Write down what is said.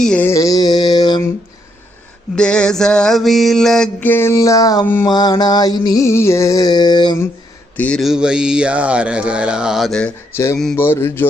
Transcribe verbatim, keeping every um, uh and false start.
தேச விளக்கெல்லாம் மானாய் நீயே. திருவையாறகலாத செம்பொரு.